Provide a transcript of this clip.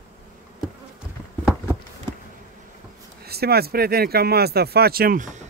Stimați prieteni, cam asta facem.